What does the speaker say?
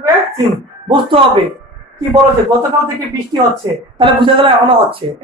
Since. বুঝতে হবে কি বলেছে, গতকাল থেকে বৃষ্টি হচ্ছে, তাহলে বুঝা গেল এখনো হচ্ছে।